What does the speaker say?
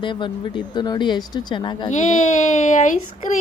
ಬಂದ್ಬಿಟ್ಟಿತ್ತು. ನೋಡಿ ಎಷ್ಟು ಚೆನ್ನಾಗಿ ಐಸ್ ಕ್ರೀಮ್.